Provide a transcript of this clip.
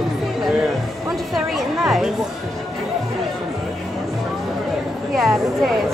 Yeah. I wonder if they're eating those. Yeah, they did.